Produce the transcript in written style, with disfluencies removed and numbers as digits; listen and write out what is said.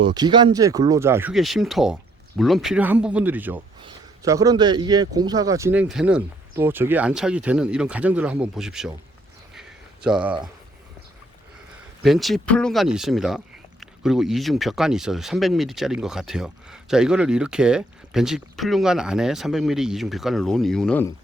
기간제 근로자 휴게 쉼터 물론 필요한 부분들이죠. 자, 그런데 이게 공사가 진행되는 또 저게 안착이 되는 이런 과정들을 한번 보십시오. 자, 벤치 플룸관이 있습니다. 그리고 이중 벽관이 있어요. 300mm 짜리인 것 같아요. 자, 이거를 이렇게 벤치 플룸관 안에 300mm 이중 벽관을 놓은 이유는